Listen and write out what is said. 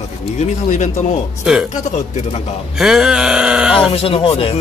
みぐみさんのイベントのステッカーとか売ってるなんか。へえ。あ、お店の方で。